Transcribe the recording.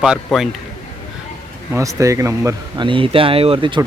Park point मस्त, एक number. आणि इथे आहे वरती छोटं.